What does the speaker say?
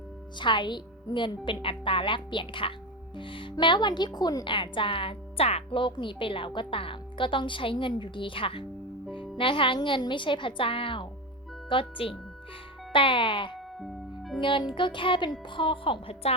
ใช้เงินเป็นอัตราแลกเปลี่ยนค่ะ แม้วันที่คุณอาจจะจากโลกนี้ไปแล้วก็ตาม ก็ต้องใช้เงินอยู่ดีค่ะ นะคะ เงินไม่ใช่พระเจ้า ก็จริง แต่ เงินก็แค่เป็นพ่อของพระเจ้า